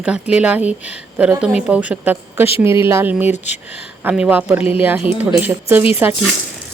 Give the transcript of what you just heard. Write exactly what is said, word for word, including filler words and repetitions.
घातलेलं आहे. तर तुम्ही पाहू शकता, कश्मीरी लाल मिर्च आम्ही वापरलेली आहे थोड्याशा चवीसाठी.